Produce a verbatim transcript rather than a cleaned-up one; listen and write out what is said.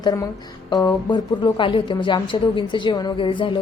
तर मग भरपूर लोक आले होते, म्हणजे आमच्या दोघींचं जेवण वगैरे झालं.